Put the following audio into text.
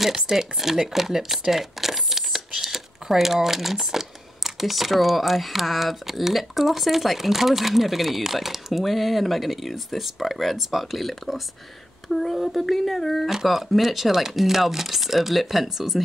Lipsticks, liquid lipsticks, crayons. This drawer I have lip glosses, like in colours I'm never going to use. Like, when am I going to use this bright red sparkly lip gloss? Probably never. I've got miniature like nubs of lip pencils in